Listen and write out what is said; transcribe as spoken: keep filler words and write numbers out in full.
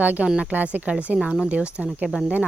ಹಾಗಾಗಿ ಅವನ್ನ ಕ್ಲಾಸಿಗೆ ಕಳಿಸಿ ನಾನು ದೇವಸ್ಥಾನಕ್ಕೆ ಬಂದೆ.